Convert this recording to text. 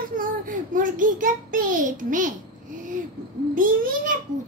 मुर्गी के पेट में। बीवी ने पूछा।